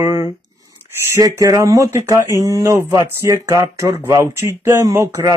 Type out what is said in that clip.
Siekiera, motyka, innowacje, kaczor gwałci demokrację.